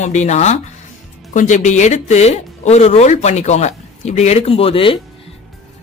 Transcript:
அப்படின்னா கொஞ்சம் இப்படி எடுத்து ஒரு ரோல் பண்ணிக்கோங்க. இப்படி எடுக்கும்போது.